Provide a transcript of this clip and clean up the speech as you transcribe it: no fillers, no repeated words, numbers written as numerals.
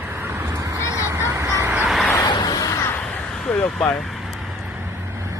ถ้าเราต้องการก็ไป ช่วยออกไป